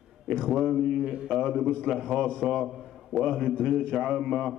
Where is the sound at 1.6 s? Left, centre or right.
Left.